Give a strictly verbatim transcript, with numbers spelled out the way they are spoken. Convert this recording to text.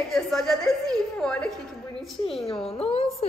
Aqui é só de adesivo, olha aqui que bonitinho. Nossa,